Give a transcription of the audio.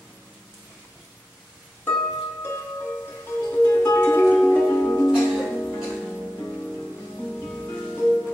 (no speech)